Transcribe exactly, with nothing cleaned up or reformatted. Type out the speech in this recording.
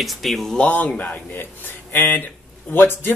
It's the long magnet. And what's different